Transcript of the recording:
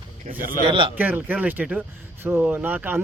Kerala state. So నాకు.